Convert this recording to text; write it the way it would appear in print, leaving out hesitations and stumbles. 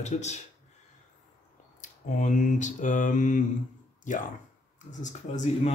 Und ja, das ist quasi immer.